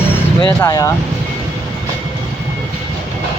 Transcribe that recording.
Uwi na tayo.